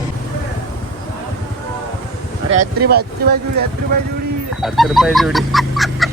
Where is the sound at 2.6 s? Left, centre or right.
Right.